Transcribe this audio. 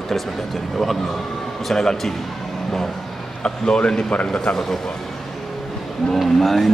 Téléspectateurs yi, nga wax ak ñoom Sénégal TV, bon, ak loo leen di paral nga tàggatoo quoi. Bon, maa ngi.